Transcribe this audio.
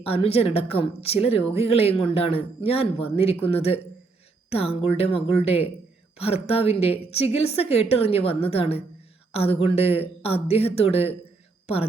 അനുജനടക്കം ചില രോഗികളെയും കൊണ്ടാണ് ഞാൻ വന്നിരിക്കുന്നത്. താങ്കളുടെ മകളുടെ ഭർത്താവിൻ്റെ ചികിത്സ കേട്ടറിഞ്ഞ് വന്നതാണ്. അതുകൊണ്ട് അദ്ദേഹത്തോട്.